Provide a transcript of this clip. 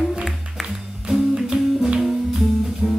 (no speech)